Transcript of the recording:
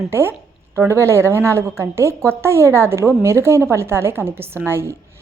అంటే 2024 కంటే కొత్త ఏడాదిలో మెరుగైన ఫలితాలే కనిపిస్తున్నాయి.